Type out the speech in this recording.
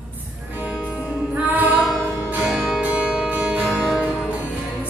Freaking out.